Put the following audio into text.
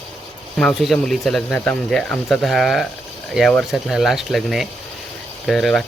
मावशीच्या मुलीचं लग्न आता, म्हणजे आमचा तर हा या वर्षातला लास्ट लग्न आहे. तर.